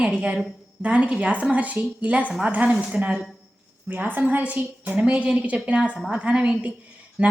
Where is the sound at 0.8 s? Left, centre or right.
Right.